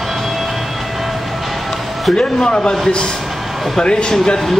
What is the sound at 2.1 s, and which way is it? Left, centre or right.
Speech, left.